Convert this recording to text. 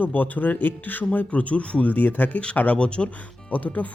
বছরের একটি সময় প্রচুর ফুল দিয়ে থাকে, সারা বছর অতটা।